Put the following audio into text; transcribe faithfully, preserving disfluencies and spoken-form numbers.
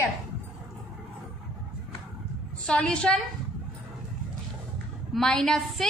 Solution minus six.